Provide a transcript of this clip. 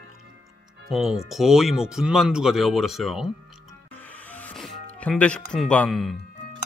거의 뭐 군만두가 되어버렸어요. 현대식품관.